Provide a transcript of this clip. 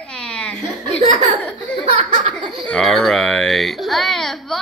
And All right.